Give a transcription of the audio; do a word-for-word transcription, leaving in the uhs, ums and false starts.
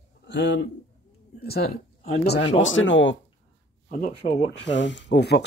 Um, Is that, is that I'm not sure, an Austin or? I'm not sure what. Uh, Or Vauxhall?